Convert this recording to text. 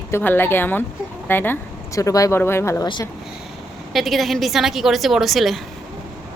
দেখতে ভালো লাগে এমন, তাই না? ছোটো ভাই বড় ভাইয়ের ভালোবাসা। এদিকে দেখেন বিছানা কি করেছে বড় ছেলে।